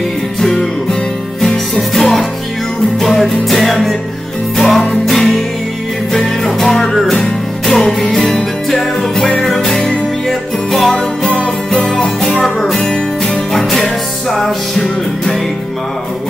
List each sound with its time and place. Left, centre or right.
1.8 s music: centre
11.0 s music: centre
11.9 s music: centre